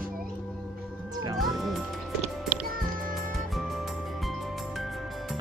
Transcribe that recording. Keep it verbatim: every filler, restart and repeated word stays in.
It's down pretty good.